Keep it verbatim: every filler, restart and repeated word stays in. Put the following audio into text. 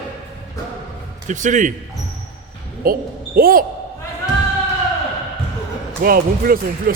Deep three. 어? 어? 뭐야, 몸 풀렸어, 몸 풀렸어.